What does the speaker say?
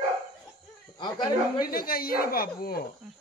എന്തിന്റെ കയ്യില് പാപ്പുവോ?